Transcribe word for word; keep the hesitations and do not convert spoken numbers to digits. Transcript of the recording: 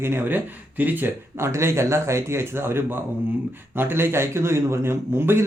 അവർ തിരിച്ച് നാട്ടിലേക്കല്ല കയറ്റി അയച്ചത്, അവർ നാട്ടിലേക്ക് അയക്കുന്നു എന്ന് പറഞ്ഞ് മുംബൈയിൽ.